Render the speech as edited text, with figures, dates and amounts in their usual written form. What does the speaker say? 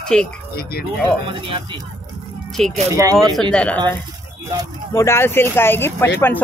ठीक ठीक है, बहुत सुंदर आ रहा है। मोडाल सिल्क आएगी 5500।